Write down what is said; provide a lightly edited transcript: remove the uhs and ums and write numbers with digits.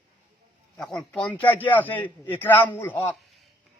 এখন পঞ্চায়েতে আছে ইকরামুল হক।